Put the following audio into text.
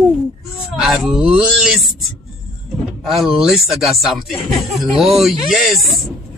At least I got something. Oh yes.